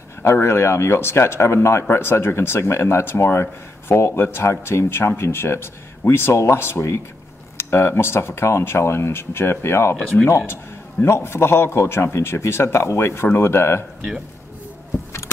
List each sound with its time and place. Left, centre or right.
0.2 s a man's voice: left